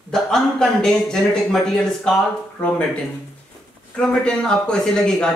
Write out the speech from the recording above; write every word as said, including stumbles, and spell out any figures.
The uncondensed genetic material is called chromatin. Chromatin आपको ऐसे लगेगा।